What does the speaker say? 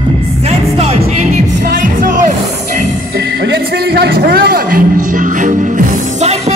Setzt euch in die 2 zurück. Und jetzt will ich euch hören. Seid